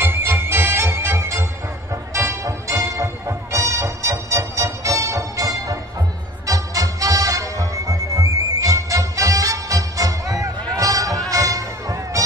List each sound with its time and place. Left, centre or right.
0.0 s music: right